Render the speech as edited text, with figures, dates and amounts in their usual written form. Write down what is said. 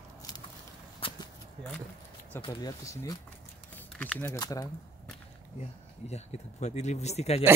Ya, coba lihat di sini. Di sini agak terang. Ya, iya, kita buat ini mustikanya.